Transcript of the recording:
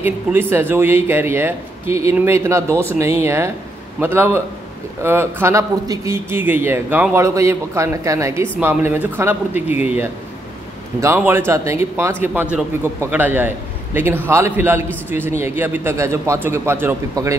लेकिन पुलिस है जो यही कह रही है कि इनमें इतना दोष नहीं है, मतलब खानापूर्ति की गई है। गांव वालों का ये कहना है कि इस मामले में जो खानापूर्ति की गई है, गांव वाले चाहते हैं कि 5 के 5 आरोपी को पकड़ा जाए, लेकिन हाल फिलहाल की सिचुएशन ये है कि अभी तक है जो पांचों के पांच आरोपी पकड़े।